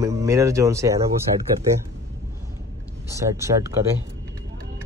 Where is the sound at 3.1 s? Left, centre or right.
Centre.